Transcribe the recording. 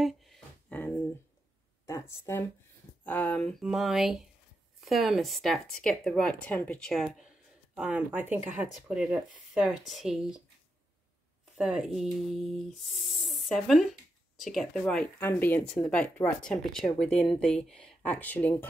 And that's them. My thermostat, to get the right temperature, I think I had to put it at 37 to get the right ambience and the right temperature within the actual